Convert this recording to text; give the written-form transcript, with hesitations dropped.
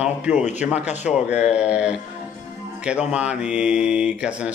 Non piove, ci manca solo che domani, che se ne.